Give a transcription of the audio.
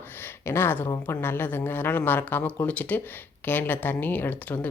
ஏன்னா அது ரொம்ப நல்லதுங்க. அதனால் மறக்காமல் குளிச்சுட்டு கேனில் தண்ணி எடுத்துகிட்டு வந்து.